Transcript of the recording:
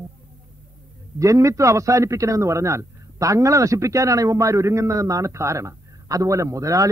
ജന്മിത്വം അവസാനിപ്പിക്കണമെന്ന് പറഞ്ഞാൽ തങ്ങളെ നശിപ്പിക്കാനാണ് ഇവന്മാർ ഒരുങ്ങുന്നതെന്നാണ് ധാരണ. അതുപോലെ മുതലാളി.